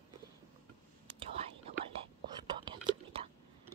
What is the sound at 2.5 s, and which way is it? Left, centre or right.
Whispering, centre.